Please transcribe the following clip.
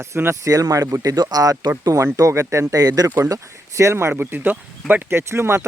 ಹಸುನ ಸೇಲ್ ಮಾಡಿಬಿಟ್ಟಿದ್ದು. ಆ ತೊಟ್ಟು ಹೊಂಟೋಗತ್ತೆ ಅಂತ ಹೆದರ್ಕೊಂಡು ಸೇಲ್ ಮಾಡಿಬಿಟ್ಟಿದ್ದು. ಬಟ್ ಕೆಚ್ಚಲು ಮಾತ್ರ.